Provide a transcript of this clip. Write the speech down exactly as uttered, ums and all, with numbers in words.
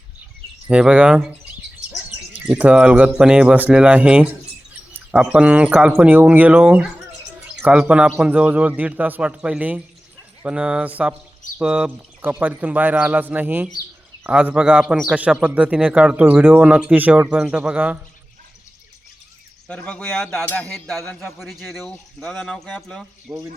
हे बघा, इथं अलगदपणे बसलेला आहे. आपण काल पण येऊन गेलो. काल पण आपण जवळजवळ दीड तास वाट पाहिली, पण अ, साप अ, कपारीतून बाहेर आलाच नाही. आज बघा आपण कशा पद्धतीने काढतो. व्हिडिओ नक्की शेवटपर्यंत बघा. तर बघूया, दादा आहेत, दादांचा परिचय देऊ. दादा, नाव काय आपलं? गोविंद.